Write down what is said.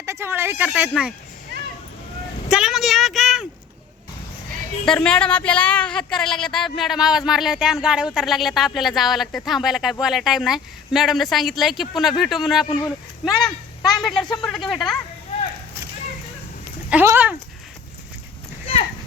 त्याच्यामुळे हे करता येत नाही. चला मग, यावा का? तर मॅडम आपल्याला हात करायला लागल्या, तर मॅडम आवाज मारल्या होत्या आणि गाड्या उतारायला लागल्या, तर आपल्याला जावं लागतं. थांबायला काय बोलायला टाईम नाही. मॅडमने सांगितलंय की पुन्हा भेटू म्हणून आपण बोलू. मॅडम, टाईम भेटल्यावर 100% भेटा ना. हो.